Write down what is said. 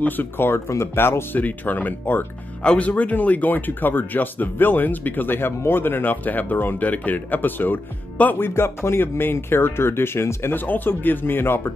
Exclusive card from the Battle City Tournament arc. I was originally going to cover just the villains because they have more than enough to have their own dedicated episode, but we've got plenty of main character additions, and this also gives me an opportunity.